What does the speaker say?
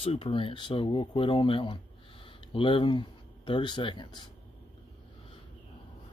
Superwrench, so we'll quit on that one. 11:30 seconds.